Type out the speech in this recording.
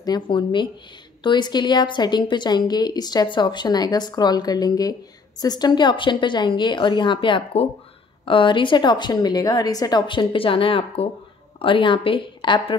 हैं फ़ोन में। तो इसके लिए आप सेटिंग पे जाएंगे, इस टाइप से ऑप्शन आएगा, स्क्रॉल कर लेंगे, सिस्टम के ऑप्शन पे जाएंगे और यहाँ पे आपको रीसेट ऑप्शन मिलेगा। रीसेट ऑप्शन पे जाना है आपको और यहाँ पे ऐप।